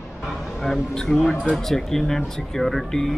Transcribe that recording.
I'm through with the check-in and security.